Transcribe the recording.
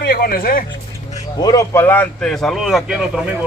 Viejones, ¿eh? Puro pa'lante. Saludos aquí a nuestro amigo.